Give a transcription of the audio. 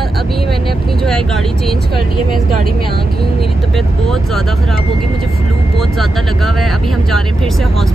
अभी मैंने अपनी जो है गाड़ी चेंज कर ली है, मैं इस गाड़ी में आ गई हूँ। मेरी तबीयत बहुत ज़्यादा ख़राब हो गई, मुझे फ्लू बहुत ज़्यादा लगा हुआ है। अभी हम जा रहे हैं फिर से।